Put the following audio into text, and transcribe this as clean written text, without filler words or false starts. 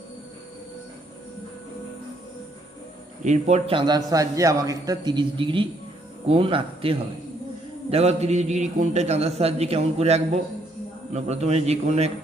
এরপর চাঁদার সাহায্যে আমাকে একটা 30 ডিগ্রি কোণ আঁকতে হবে। দেখো, 30 ডিগ্রি কোণটা চাঁদার সাহায্যে কেমন করে আঁকবো না, প্রথমে যে কোনো।